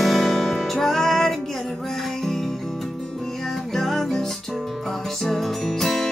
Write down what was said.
Try to get it right. We have done this to ourselves.